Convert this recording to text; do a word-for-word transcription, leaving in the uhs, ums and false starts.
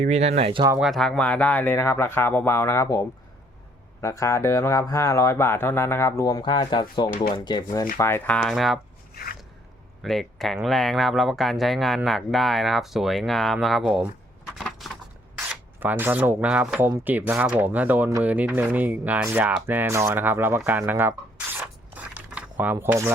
พี่ๆท่านไหนชอบก็ทักมาได้เลยนะครับ ราคาเบาๆนะครับผม ราคาเดิมนะครับห้าร้อยบาทเท่านั้นนะครับ รวมค่าจัดส่งด่วนเก็บเงินปลายทางนะครับ เหล็กแข็งแรงนะครับ รับประกันใช้งานหนักได้นะครับ สวยงามนะครับผม ฟันสนุกนะครับ คมกริบนะครับ ผมถ้าโดนมือนิดนึงนี่งานหยาบแน่นอนนะครับ รับประกันนะครับ ความคม